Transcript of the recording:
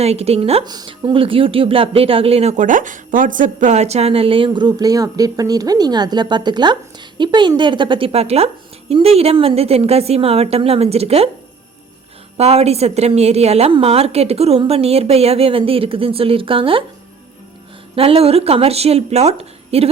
ஆகிக்கிட்டிங்கன்னா உங்களுக்கு யூடியூப்பில் அப்டேட் ஆகலைன்னா கூட வாட்ஸ்அப் சேனல்லையும் குரூப்லேயும் அப்டேட் பண்ணிடுவேன். நீங்கள் அதில் பார்த்துக்கலாம். இப்போ இந்த இடத்த பற்றி பார்க்கலாம். இந்த இடம் வந்து தென்காசி மாவட்டம்ல அமைஞ்சிருக்கு. பாவடி சத்திரம் ஏரியாவில் மார்க்கெட்டுக்கு ரொம்ப நியர்பையாகவே வந்து இருக்குதுன்னு சொல்லியிருக்காங்க. நல்ல ஒரு கமர்ஷியல் பிளாட்.